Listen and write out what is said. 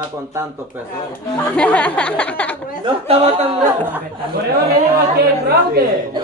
Con tanto peso. No estaba tan gruesa. Por eso le digo que hay fraude.